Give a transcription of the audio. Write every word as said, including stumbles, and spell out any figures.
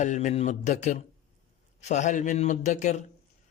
മിൻ മുദ്ദക്കിർ ഫഹൽ മിൻ മുദ്ദക്കിർ.